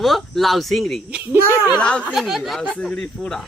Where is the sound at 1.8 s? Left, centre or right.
Centre.